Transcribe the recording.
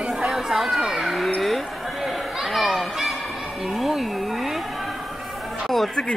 还有小丑鱼，还有比目鱼。哦，这个。